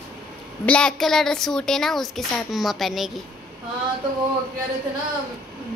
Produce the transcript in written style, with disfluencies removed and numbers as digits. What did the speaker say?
Black colour suit है ना, उसके साथ मम्मा पहनेगी। हाँ, तो वो कह रहे थे ना।